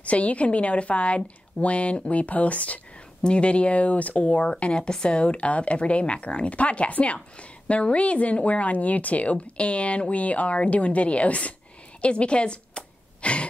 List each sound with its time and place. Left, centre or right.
0.0 s a woman's voice: left
3.2 s a woman's voice: left
4.5 s a woman's voice: left
12.0 s a sound: left